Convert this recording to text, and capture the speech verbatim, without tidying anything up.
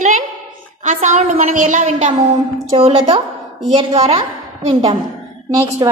ఆ సౌండ్ మనం ఎలా వింటాము? చెవులతో, ఇయర్ ద్వారా వింటాము. నెక్స్ట్.